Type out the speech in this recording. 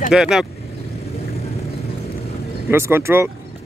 There now. Close control.